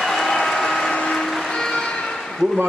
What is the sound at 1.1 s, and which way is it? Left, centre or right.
Music, centre.